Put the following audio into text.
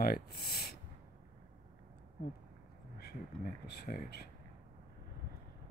Heights. Oh, 7 meters height.